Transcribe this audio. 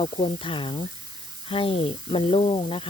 เราควรถาง ให้มันโล่งนะคะ